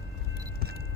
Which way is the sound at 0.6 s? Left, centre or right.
Right.